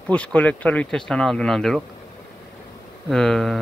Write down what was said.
Pus colectoare, uite, ăsta n-a adunat deloc.